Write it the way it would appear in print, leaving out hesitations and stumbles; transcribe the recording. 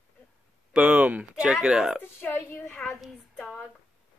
Boom. Check it out. To show you how these dog.